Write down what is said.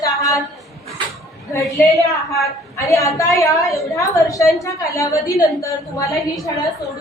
आहात, घडलेले आहात आणि आता या एवढ्या वर्षांच्या कालावधीनंतर तुम्हाला ही शाळा सोडून.